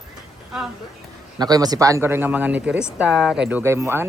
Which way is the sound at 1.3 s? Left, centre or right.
Centre.